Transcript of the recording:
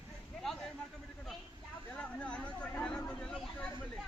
ಎಲ್ಲ ಹುಷಾರಾಗಿ.